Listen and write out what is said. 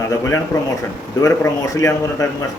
അതേപോലെയാണ് പ്രൊമോഷൻ. ഇതുവരെ പ്രൊമോഷൻ ഇല്ലാന്ന് പറഞ്ഞിട്ടായിരുന്നു.